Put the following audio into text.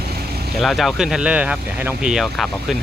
เดี๋ยวเราจะเอาขึ้นเทรลเลอร์ครับ เดี๋ยวให้น้องพีเอาขับเอาขึ้น